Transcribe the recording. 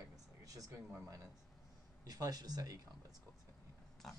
Like, it's just going more minus. You probably should have said econ, but it's cool too. You know.